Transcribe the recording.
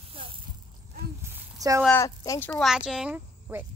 So, thanks for watching. Wait.